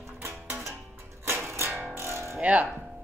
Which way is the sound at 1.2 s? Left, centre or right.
Right.